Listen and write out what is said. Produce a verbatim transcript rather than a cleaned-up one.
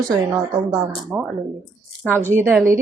ဆိုရင်တော့သုံးသောင်းပေါ့နော်အဲ့လိုလေး။နောက်ရေသန့်လေး။